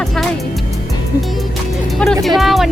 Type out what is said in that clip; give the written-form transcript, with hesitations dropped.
ใช่ มาดูสิว่าวัน